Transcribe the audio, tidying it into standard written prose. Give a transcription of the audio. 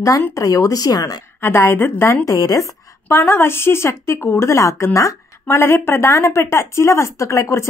ധൻ ത്രയോദശിയാണ്. അതായത് ധൻതേരസ്. പണവശ്യ ശക്തി കൂടുതലാക്കുന്ന വളരെ പ്രധാനപ്പെട്ട ചില വസ്തുക്കളെക്കുറിച്ച്.